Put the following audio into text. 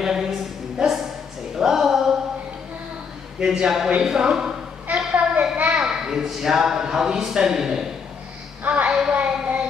Having a speaking test. Say hello. Hello. Good job. Where are you from? I'm from Vietnam. Good job. And how do you spell your name? R-A-Y-N.